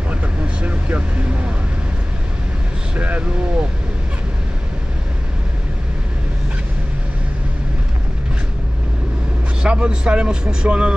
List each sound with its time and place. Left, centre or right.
0.1 s vehicle: right
3.0 s speech: right
9.6 s speech: right